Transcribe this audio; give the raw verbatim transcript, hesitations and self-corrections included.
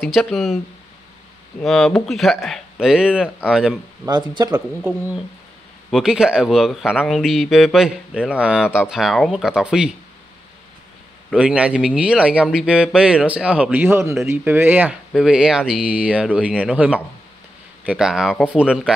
Tính chất uh, búc kích hệ đấy, à, nhầm, mang tính chất là cũng cũng vừa kích hệ vừa khả năng đi pê vê pê, đấy là Tào Tháo với cả Tào Phi. Đội hình này thì mình nghĩ là anh em đi pê vê pê nó sẽ hợp lý hơn để đi pê vê e. pê vê e thì đội hình này nó hơi mỏng, kể cả có full ấn.